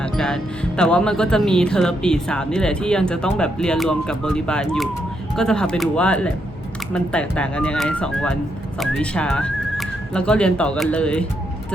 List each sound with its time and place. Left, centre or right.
0.0 s music: centre
0.8 s speech: centre